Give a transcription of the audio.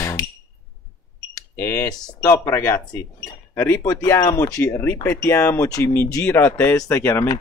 E stop ragazzi, ripetiamoci, mi gira la testa, chiaramente.